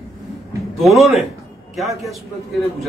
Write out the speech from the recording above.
दोनों ने क्या क्या सूरत के लिए।